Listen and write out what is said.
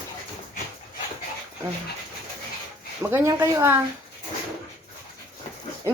Ah. Maganyan kayo ah.